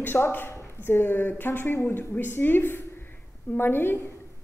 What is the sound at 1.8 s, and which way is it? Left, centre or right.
A woman's voice, left.